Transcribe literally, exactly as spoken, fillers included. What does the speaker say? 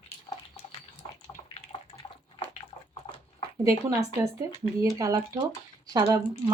দেখুন আস্তে আস্তে ঘিয়ের কালারটাও সাদা।